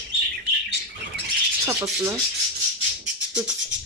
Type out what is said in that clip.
Kafasını.